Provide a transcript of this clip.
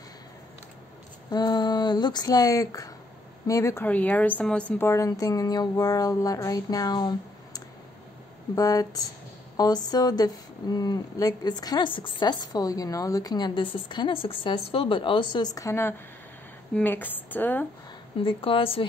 Looks like maybe career is the most important thing in your world right now, but also the like it's kind of successful, you know, looking at this, it's kind of successful, but also it's kind of mixed because we